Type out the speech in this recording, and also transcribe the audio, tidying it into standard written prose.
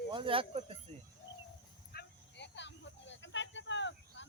এক করতেছি।